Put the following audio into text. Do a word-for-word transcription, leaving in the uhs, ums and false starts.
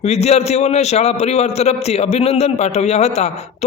વિદ્યાર્થીઓને શાળા પરિવાર તરફથી અભિનંદન પાઠવ્યા હતા. તો.